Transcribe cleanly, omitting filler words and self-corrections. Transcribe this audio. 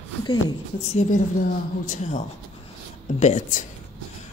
Okay, let's see a bit of the hotel. A bit.